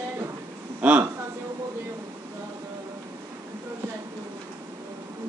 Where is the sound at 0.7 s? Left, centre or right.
Centre.